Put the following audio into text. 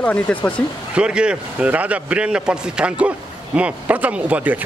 अनि त्यसपछि स्वर्गीय राजा वीरेन्द्र प्रतिष्ठानको म प्रथम उपाध्यक्ष।